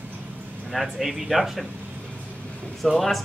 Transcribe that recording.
And that's abduction. So the last